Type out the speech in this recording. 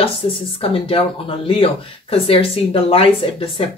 Justice is coming down on a Leo because they're seeing the lies and deception.